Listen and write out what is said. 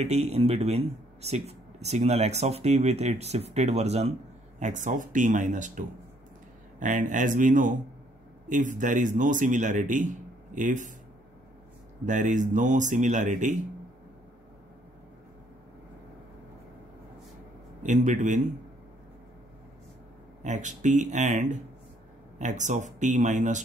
In between signal x of t with its shifted version x of t minus 2. And as we know, if there is no similarity, in between xt and x of t minus